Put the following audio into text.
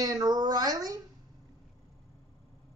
Rielly.